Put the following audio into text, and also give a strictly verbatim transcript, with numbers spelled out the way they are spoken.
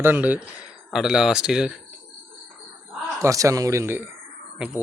അവിടെ ഉണ്ട്, അവിടെ ലാസ്റ്റിൽ കുറച്ചെണ്ണം കൂടി ഉണ്ട്.